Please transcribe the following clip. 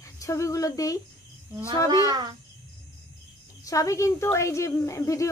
ছবিগুলো দিই, সবই কিন্তু এই যে ভিডিও।